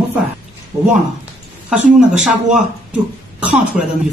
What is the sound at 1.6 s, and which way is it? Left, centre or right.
Speech, centre.